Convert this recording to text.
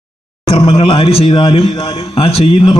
കർമ്മങ്ങൾ ആര് ചെയ്താലും ആ ചെയ്യുന്ന.